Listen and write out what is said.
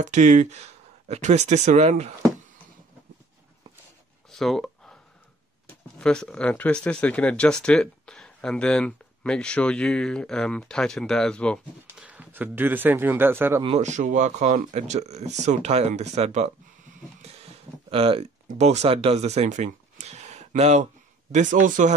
Have to twist this around. So first twist this so you can adjust it, and then make sure you tighten that as well. So do the same thing on that side. I'm not sure why I can't adjust, it's so tight on this side, but both sides does the same thing. Now this also has